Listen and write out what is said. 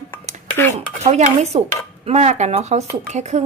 คือเขายังไม่สุกมากอะเนาะเขาสุกแค่ครึ่ง